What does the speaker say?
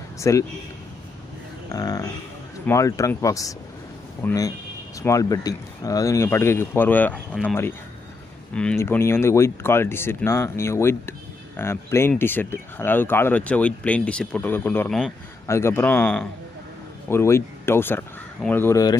Cell, small trunk box ஒன்று, small bedding, அதாவது நீங்கள் படுக்கைக்கு போர்வை அந்த மாதிரி. இப்போ நீங்கள் வந்து ஒயிட் காலர் டிஷர்ட்னா நீங்கள் white plain T shirt, அதாவது காலர் வச்ச white plain T shirt போட்டு கொண்டு வரணும். அதுக்கப்புறம் ஒரு ஒயிட் டவுசர், உங்களுக்கு ஒரு.